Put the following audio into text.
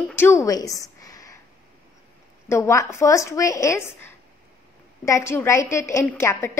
Two ways. The first way is that you write it in capital.